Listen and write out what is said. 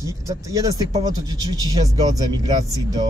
To jeden z tych powodów, oczywiście się zgodzę, migracji do